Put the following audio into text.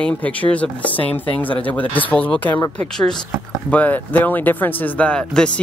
Same pictures of the same things that I did with the disposable camera pictures, but the only difference is that the